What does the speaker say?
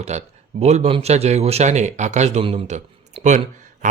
होतात. बोलबमच्या जयघोषाने आकाश दुमदुमतं. पण.